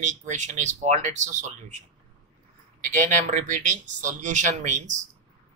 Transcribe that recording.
Equation is called its solution. Again I am repeating, solution means